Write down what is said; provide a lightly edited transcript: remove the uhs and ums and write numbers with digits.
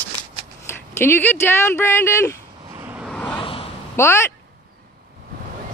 Can you get down, Brandon? What?